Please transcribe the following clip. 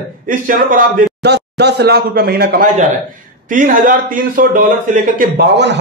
इस चैनल पर आप देख 10 लाख रुपया महीना कमाया जा रहा है। $3,300 से लेकर के 52।